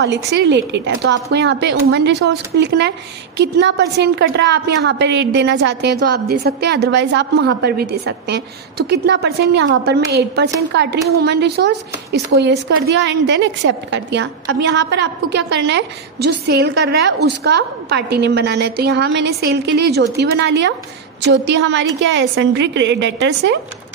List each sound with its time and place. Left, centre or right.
0.0 s a woman's voice: right